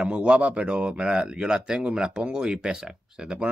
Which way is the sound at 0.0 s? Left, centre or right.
Right.